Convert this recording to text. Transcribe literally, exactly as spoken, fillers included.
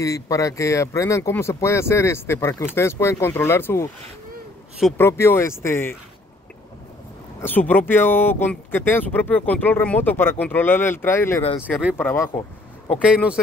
Para que aprendan cómo se puede hacer, este, para que ustedes puedan controlar su, su propio, este, su propio, que tengan su propio control remoto para controlar el tráiler hacia arriba y para abajo. Ok, no sé.